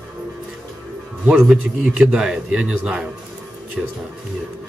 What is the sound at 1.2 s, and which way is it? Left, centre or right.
Speech, centre.